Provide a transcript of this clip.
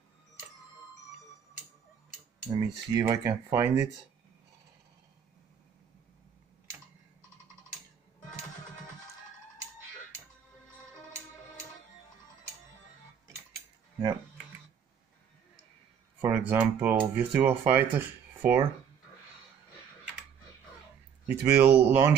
Let me see if I can find it. Yeah. For example, Virtua Fighter 4. It will launch.